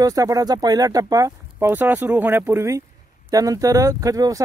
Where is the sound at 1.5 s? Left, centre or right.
Right.